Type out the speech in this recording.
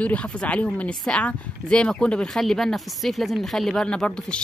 يحافظ عليهم من السقعه، زي ما كنا بنخلي بالنا في الصيف لازم نخلي بالنا برضو في الشتاء.